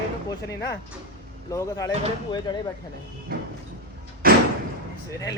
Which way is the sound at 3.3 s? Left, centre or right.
Right.